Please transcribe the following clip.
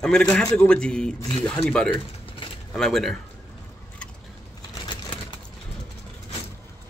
I'm gonna have to go with the honey butter. I'm my winner.